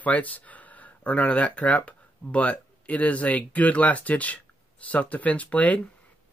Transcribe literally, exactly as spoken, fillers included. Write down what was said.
Fights or none of that crap, but it is a good last-ditch self-defense blade.